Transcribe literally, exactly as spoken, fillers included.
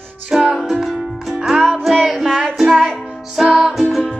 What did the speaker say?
Strong. I'll play my fight song.